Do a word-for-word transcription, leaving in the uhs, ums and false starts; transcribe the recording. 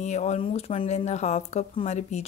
ये almost one and half cup हमारे peach.